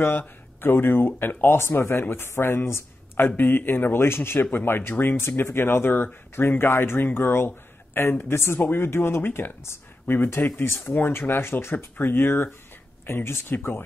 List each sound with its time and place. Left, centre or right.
0.0 s speech: left